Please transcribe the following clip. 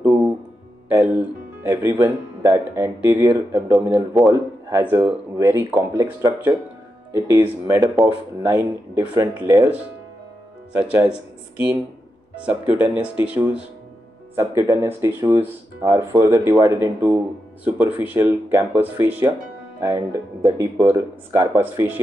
To tell everyone that anterior abdominal wall has a very complex structure. It is made up of 9 different layers such as skin, subcutaneous tissues. Subcutaneous tissues are further divided into superficial Camper's fascia and the deeper Scarpa's fascia.